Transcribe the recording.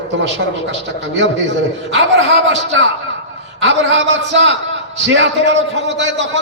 তোমার সর্বকাজটা কামিয়াব হয়ে যাবে। আবরাহা বাদশা, সে এত বড় ক্ষমতায় তখন।